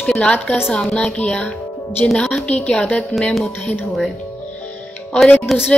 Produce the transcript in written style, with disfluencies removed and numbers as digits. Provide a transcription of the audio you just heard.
मुश्किलात का सामना किया, जिन्नाह की क़यादत में मुत्तहिद हुए और एक दूसरे।